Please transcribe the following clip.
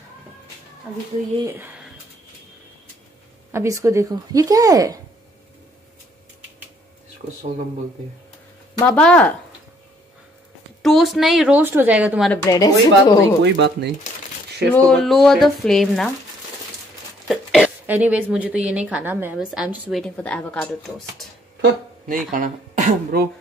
अभी तो ये, अब इसको देखो, ये क्या है? इसको सोलगम बोलते हैं। बाबा, टोस्ट नहीं, रोस्ट हो जाएगा तुम्हारा ब्रेड। कोई बात नहीं, कोई बात नहीं। Lower the flame ना। एनीवेज, मुझे तो ये नहीं खाना, मैं बस I am just waiting for the avocado toast. नहीं खाना ब्रो।